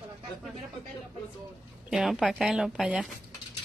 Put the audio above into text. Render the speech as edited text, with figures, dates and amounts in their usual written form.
Primero para acá y luego para allá.